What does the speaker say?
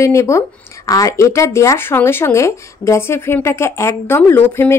নেব। আর এটা দেওয়ার সঙ্গে সঙ্গে গ্যাসের ফ্লেমটাকে একদম লো ফ্লেমে।